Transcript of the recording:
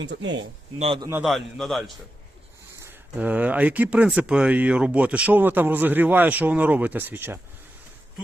Ну, на дальше. А який принцип її роботи? Що вона там розігріває, що вона робить, та свіча?